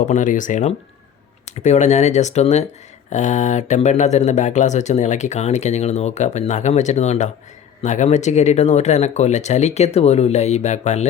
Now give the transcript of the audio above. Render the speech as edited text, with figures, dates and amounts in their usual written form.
Opener use ചെയ്യണം. ഇപ്പോൾ ഇവിടെ ഞാൻ ജസ്റ്റ് ഒന്ന് ടെമ്പറിനകത്ത് വരുന്ന ബാക്ക് ഗ്ലാസ് വെച്ചൊന്ന് ഇളക്കി കാണിക്കാം, നിങ്ങൾ നോക്കുക. അപ്പം നഖം വെച്ചിട്ട് നോക്കണ്ടോ, നഖം വെച്ച് കയറ്റിയിട്ടൊന്നും ഒരു അനക്കമില്ല, ചലിക്കത്ത് പോലുമില്ല ഈ ബാക്ക് പാനൽ.